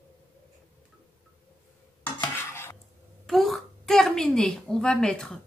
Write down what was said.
Pour terminer, on va mettre